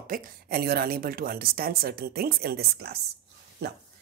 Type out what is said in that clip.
And you are unable to understand certain things in this class. Now,